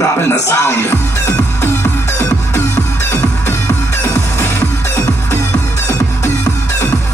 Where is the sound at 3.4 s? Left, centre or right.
Left.